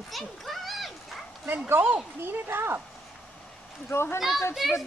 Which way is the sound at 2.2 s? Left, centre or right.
Right.